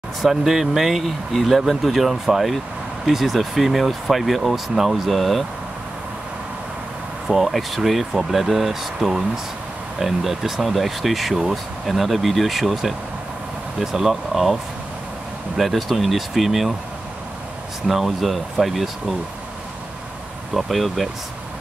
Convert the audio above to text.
Sunday, May 11, 2005. This is a female 5-year-old schnauzer for X-ray for bladder stones, and just now the X-ray shows, another video shows that there's a lot of bladder stone in this female schnauzer, 5 years old, Toa Payoh Vets.